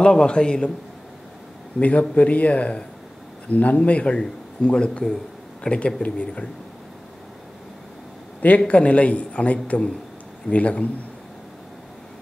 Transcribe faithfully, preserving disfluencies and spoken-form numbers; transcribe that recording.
வகையிலும் மிகப்பெரிய நன்மைகள் உங்களுக்கு கிடைக்கப்பெறுவீர்கள். தேக்க நிலை அனைத்தும் விலகும்.